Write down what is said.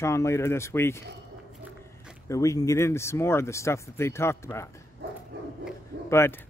On later this week that we can get into some more of the stuff that they talked about. But